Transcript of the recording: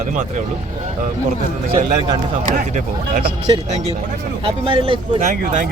അത് മാത്രമേ ഉള്ളൂ. പുറത്തുനിന്ന് നിങ്ങൾ എല്ലാവരും കണ്ട് സംസാരിച്ചിട്ടേ പോകും കേട്ടോ. ശരി, thank you. Happy married life. Thank you, thank you.